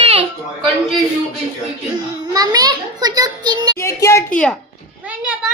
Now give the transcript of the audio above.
Continue speaking. Mummy, खुद किन्ने। ये क्या किया? मैंने।